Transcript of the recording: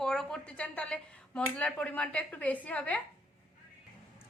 বড় করতে চান তাহলে মশলার পরিমাণটা একটু বেশি হবে।